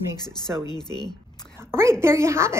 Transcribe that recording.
Makes it so easy. All right, there you have it.